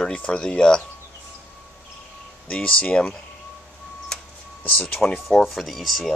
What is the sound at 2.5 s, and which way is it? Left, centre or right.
Speech, left.